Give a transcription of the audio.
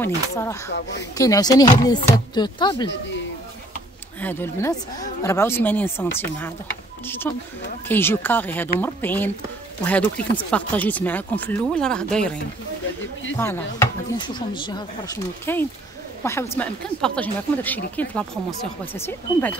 الصراحة كاين عاوتاني هاد les sets de table هادو البنات 84 سنتيم. هادو شفتوا كيجيو carrés، هادو مربعين، وهادوك اللي كنت بارطاجيت معاكم في الأول راه دايرين. Voilà، غادي نشوفوا من الجهة الأخرى شنو كاين، وحاولت ما أمكن partager معكم داكشي اللي كاين في la promotion خواتاتي ومن بعد.